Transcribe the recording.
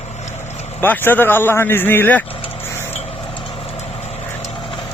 Başladık Allah'ın izniyle.